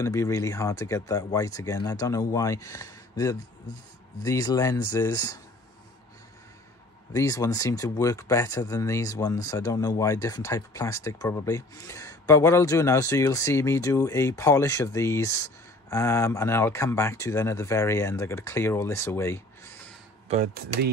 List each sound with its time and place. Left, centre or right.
0.0 s speech: centre
7.1 s speech: centre
20.2 s speech: right